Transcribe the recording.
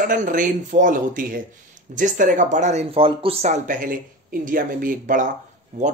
Sudden rainfall होती है, जिस तरह का बड़ा रेनफॉल कुछ साल पहले इंडिया में भी एक बड़ा।